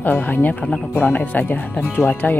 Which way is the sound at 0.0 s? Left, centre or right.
Left.